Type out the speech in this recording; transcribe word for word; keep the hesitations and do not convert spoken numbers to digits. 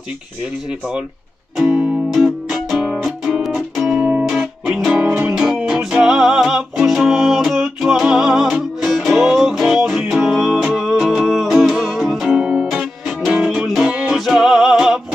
Réalisez les paroles. Oui, nous nous approchons de toi, ô grand Dieu. Nous nous approchons.